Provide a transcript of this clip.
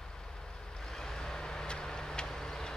(no speech)